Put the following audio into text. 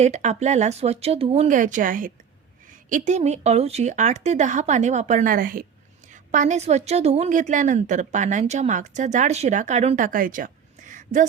आपल्याला स्वच्छ धुवून घ्यायचे आहेत. इथे मी अळूची 8 ते 10 पाने वापरणार आहे. पाने स्वच्छ धुवून घेतल्यानंतर पानांच्या मागच्या जाड शिरा काढून टाकायच्या. जर